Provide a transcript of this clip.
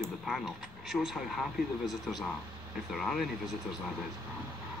Of the panel shows how happy the visitors are, if there are any visitors, that is.